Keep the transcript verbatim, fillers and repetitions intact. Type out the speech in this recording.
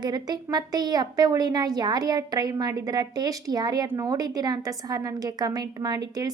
ಇರುತ್ತೆ. ಮತ್ತು ಈ ಅಪ್ಪೆ ಹುಳಿನ ಯಾರ್ಯಾರು ಟ್ರೈ ಮಾಡಿದ್ದೀರಾ, ಟೇಸ್ಟ್ ಯಾರ್ಯಾರು ನೋಡಿದ್ದೀರಾ ಅಂತ ಸಹ ನನಗೆ ಕಮೆಂಟ್ ಮಾಡಿ ತಿಳಿಸಿ.